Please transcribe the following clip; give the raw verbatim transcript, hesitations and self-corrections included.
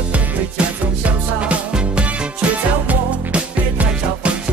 不会假装潇洒，却叫我别太早放弃。